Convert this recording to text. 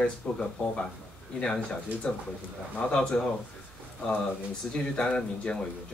Facebook po 版音量很小，其实政府会听到。然后到最后，你实际去担任民间委员。